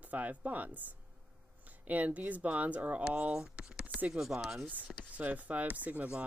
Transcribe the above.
5 bonds. And these bonds are all sigma bonds. So I have 5 sigma bonds.